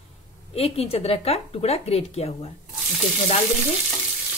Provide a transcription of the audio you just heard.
1 inch अदरक का टुकड़ा ग्रेट किया हुआ, इसे इसमें डाल देंगे।